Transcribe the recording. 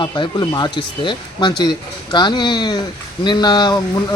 ఆ పైపులు మార్చిస్తే మంచిది. కానీ నిన్న.